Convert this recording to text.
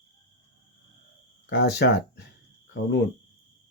กาชาดเขาลูด